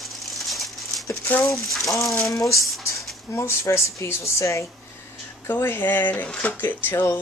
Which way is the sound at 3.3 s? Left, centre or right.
Left.